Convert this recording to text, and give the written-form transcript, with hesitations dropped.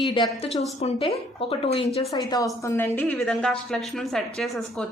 ఈ డెప్త్ చూసుకుంటే ఒక 2 ఇంచెస్ అయితే వస్తుందండి. ఈ విధంగా అష్టలక్ష్మిని సెట్ చేసేసుకోవచ్చు.